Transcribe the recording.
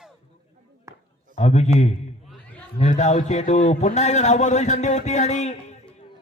अभिजित, निर्धाव चेंडू. पुन्हा एकदा धावबाद संधी होती आणि.